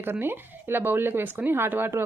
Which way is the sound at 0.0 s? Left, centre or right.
Right.